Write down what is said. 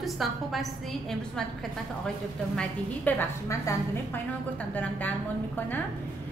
دوستان خوب هستین؟ امروز من تو خدمت آقای دکتر مدیحی. ببخشید من دندونه پایین رو گفتم دارم درمان می‌کنم.